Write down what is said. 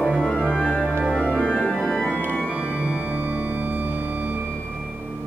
(no speech)